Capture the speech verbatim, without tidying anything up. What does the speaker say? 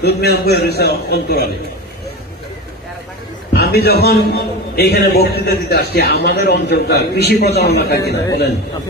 দুধ মিয়া বইয়া রয়েছে অন্তরালে। আমি যখন এইখানে বক্তৃতা দিতে আসছি, আমাদের অঞ্চলটা কৃষি প্রধান এলাকা কিনা বলেন?